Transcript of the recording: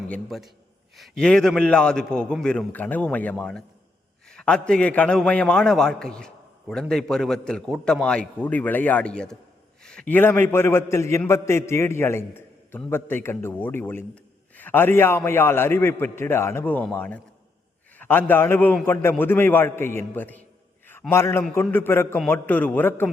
என்பது ஏதுமில்லாது போகும் வெறும் கனவுமயமானது. அத்தகைய கனவுமயமான வாழ்க்கையில் குழந்தை பருவத்தில் கூட்டமாய் கூடி விளையாடியது, இளமை பருவத்தில் இன்பத்தை தேடி அலைந்து துன்பத்தை கண்டு ஓடி ஒளிந்து அறியாமையால் அறிவை பெற்றிட அனுபவமானது. அந்த அனுபவம் கொண்ட முதுமை வாழ்க்கை என்பது மரணம் கொண்டு பிறக்கும் மற்றொரு உறக்கம்.